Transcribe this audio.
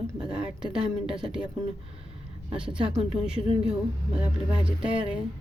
बघा, 8 ते 10 मिनटासाठी आपण असं झाकण ठेवून शिजून घेऊ. बघा, आपली भाजी तयार आहे.